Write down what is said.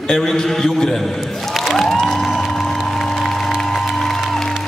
Eric Ljunggren.